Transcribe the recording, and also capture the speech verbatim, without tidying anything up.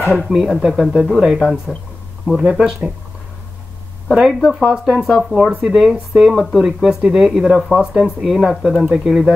Help me ಅಂತಕ್ಕಂಥದ್ದು right answer. ಮೂರನೇ ಪ್ರಶ್ನೆ, Write the past tense of words ಇದೆ, ಸೇ ಮತ್ತು ರಿಕ್ವೆಸ್ಟ್ ಇದೆ. ಇದರ ಪಾಸ್ಟ್ ಟೆನ್ಸ್ ಏನಾಗ್ತದೆ ಅಂತ ಕೇಳಿದ್ದಾರೆ.